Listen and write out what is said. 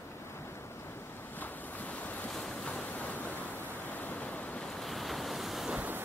(no speech)